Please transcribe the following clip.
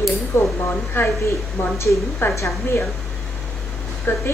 Yến gồm món khai vị, món chính và tráng miệng. Cơ.